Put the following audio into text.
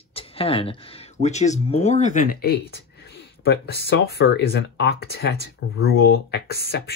10, which is more than 8. But sulfur is an octet rule exception.